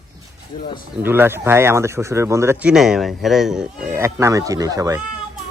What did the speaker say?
জুলাস ভাই আমাদের শ্বশুরের বন্ধুরা চিনে, হেরে এক নামে চিনে সবাই।